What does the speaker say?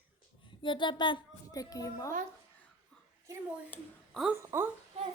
Ya da ben çekeyim al. Kerim oyun. Al al.